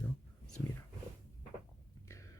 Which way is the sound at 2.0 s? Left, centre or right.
Centre.